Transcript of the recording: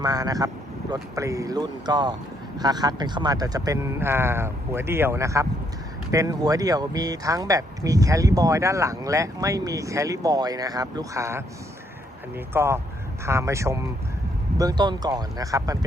มานะครับ รถปรีรุ่นก็คาคักกันเข้ามาแต่จะเป็น หัวเดี่ยวนะครับ เป็นหัวเดี่ยวมีทั้งแบบมีแคลรี่บอยด้านหลังและไม่มีแคลรี่บอยนะครับ ลูกค้า อันนี้ก็พามาชม เบื้องต้นก่อนนะครับมัน